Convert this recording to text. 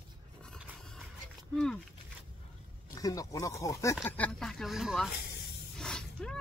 Nawˬ k'o nawˬ k'o. Taˇ cawˬ ve hoꞈ a.